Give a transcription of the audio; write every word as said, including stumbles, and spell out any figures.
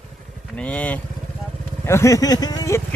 นี่ เฮ็ด